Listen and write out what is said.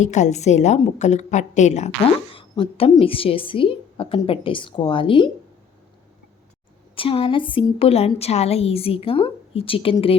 కలిసేలా, ముక్కలకు పట్టేలాగా మొత్తం మిక్స్ చేసి పక్కన పెట్టేసుకోవాలి. చాలా సింపుల్ అండ్ చాలా ఈజీగా ఈ చికెన్ గ్రేవీ.